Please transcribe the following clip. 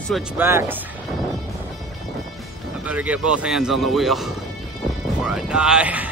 Switchbacks. I better get both hands on the wheel before I die.